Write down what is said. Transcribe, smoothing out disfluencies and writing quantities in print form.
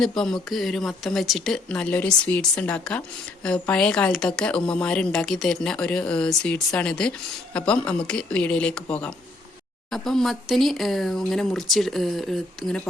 ഇതിപ്പോൾ നമുക്ക് ഒരു മത്തൻ വെച്ചിട്ട് നല്ലൊരു സ്വീറ്റ്സ് ഉണ്ടാക്കാം. പഴയ കാലത്തൊക്കെ ഉമ്മമാരുണ്ടാക്കി തരുന്ന ഒരു സ്വീറ്റ്സാണിത്. അപ്പം നമുക്ക് വീഡിയോയിലേക്ക് പോകാം. അപ്പം മത്തന് ഇങ്ങനെ മുറിച്ച് ഇങ്ങനെ.